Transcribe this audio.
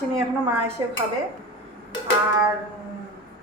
এখনও, মা এসে খাবে। আর।